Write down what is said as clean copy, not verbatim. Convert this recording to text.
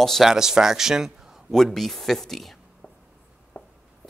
Satisfaction would be 50.